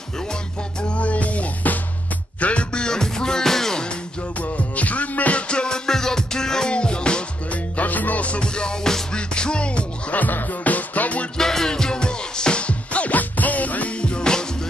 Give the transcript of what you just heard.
The one Papa Roo, KB and Flea. Street military, big up to you. 'Cause you know, so we always be true. 'Cause we dangerous. Dangerous.